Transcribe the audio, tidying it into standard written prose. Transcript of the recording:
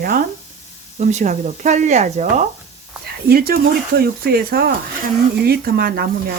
음식하기도 편리하죠. 자, 1.5리터 육수에서 한 1리터만 남으면.